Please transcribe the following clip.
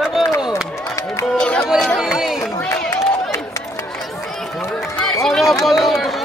Bravo! Bravo, Liti! Bravo, bravo.